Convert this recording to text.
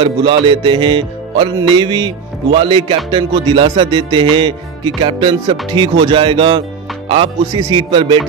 बुला लेते हैं और नेवी वाले कैप्टन को दिलासा देते हैं कि कैप्टन सब ठीक हो जाएगा, आप उसी सीट पर बैठ।